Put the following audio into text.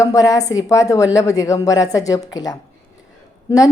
दिगंबरा श्रीपाद वल्लभ दिगंबराचा जप केला.